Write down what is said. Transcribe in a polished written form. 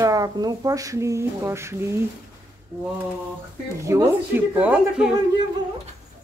Так, ну пошли, пошли. Ох ты, Ёлки-палки. Не было.